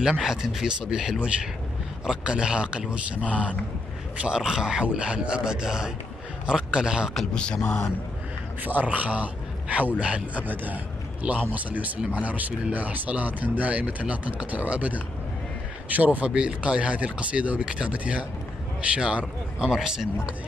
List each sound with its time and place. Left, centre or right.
0.0 s a man's voice: centre
7.3 s speech: centre
8.6 s speech: right
10.4 s speech: right
16.3 s speech: centre